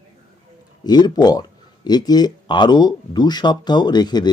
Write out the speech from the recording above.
এরপর একে আরও 2 সপ্তাহ রেখে দেব।